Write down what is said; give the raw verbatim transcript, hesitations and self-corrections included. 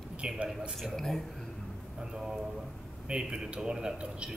意見がありますけども、ね。あのメイプルとウォルナットの中。